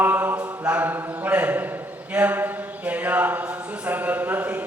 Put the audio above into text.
લાગુ પડે. કેમ કે અહીંયા સુસંગત નથી.